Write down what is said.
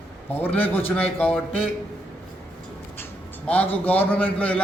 పవర్లోకి వచ్చినాయి కాబట్టి మాకు గవర్నమెంట్లో ఎలా.